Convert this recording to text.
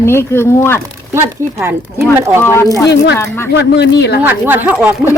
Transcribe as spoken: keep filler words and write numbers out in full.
นี้คืองวด งวดที่ผ่านที่มันออกมานี่แหละ นี่งวดงวดมือนี่ละ งวดงวดถ้าออกมือ